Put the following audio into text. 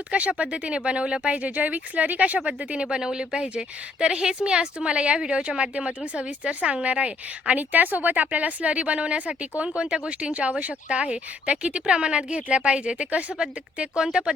कशा पद्धतीने बनवलं पाहिजे, जैविक स्लरी कशा पद्धतीने बनवली पाहिजे, तर हेच मी आज तुम्हाला या व्हिडिओच्या माध्यमातून सविस्तर सांगणार आहे. आणि त्यासोबत आपल्याला स्लरी बनवण्यासाठी कोणकोणत्या गोष्टींची आवश्यकता आहे, त्या किती प्रमाणात घेतल्या पाहिजे, ते कोणत्या.